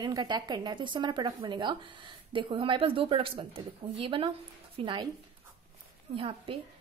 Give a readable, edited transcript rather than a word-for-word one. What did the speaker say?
का अटैक करना है तो इससे हमारा प्रोडक्ट बनेगा। देखो हमारे पास दो प्रोडक्ट्स बनते हैं, देखो ये बना फिनाइल, यहाँ पे।